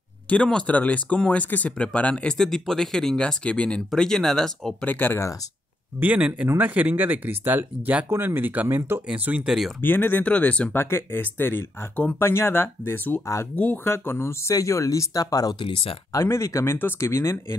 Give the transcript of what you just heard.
Quiero mostrarles cómo es que se preparan este tipo de jeringas que vienen prellenadas o precargadas. Vienen en una jeringa de cristal ya con el medicamento en su interior. Viene dentro de su empaque estéril, acompañada de su aguja con un sello lista para utilizar. Hay medicamentos que vienen en